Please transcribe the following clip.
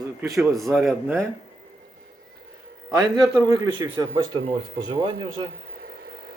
Включилось зарядне. А інвертор виключився, бачите, ноль споживання вже.